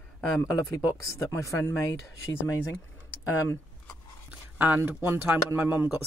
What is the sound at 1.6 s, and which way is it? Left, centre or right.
Speech, left.